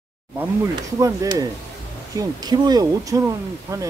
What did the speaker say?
만물 추가인데 지금 키로에 5,000원 파네.